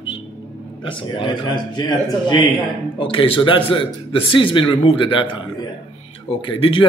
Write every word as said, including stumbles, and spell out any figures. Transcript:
Yeah, That's a lot of cotton. that's, that's, that's That's a lot of Jane. cotton. Okay, so that's the, the seed's been removed at that time. Yeah. Okay. Did you